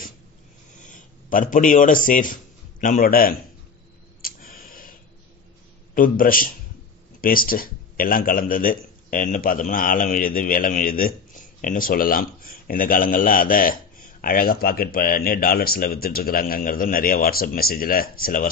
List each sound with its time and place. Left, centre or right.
0.8 s a man's voice: left
4.2 s a sound: left
5.9 s a man's voice: left